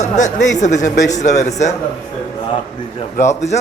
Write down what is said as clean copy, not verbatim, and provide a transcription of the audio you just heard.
Ne hissedeceksin 5 lira verirse? Rahatlayacağım. Rahatlayacaksın.